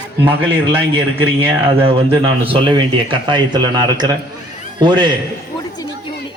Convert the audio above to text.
மகளிர்லாம் இங்கே இருக்கிறீங்க. அதை வந்து நான் சொல்ல வேண்டிய கட்டாயத்தில் நான் இருக்கிறேன். ஒரு